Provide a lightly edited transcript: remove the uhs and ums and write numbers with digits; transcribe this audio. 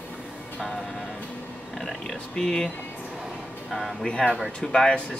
And that USB. We have our two biases.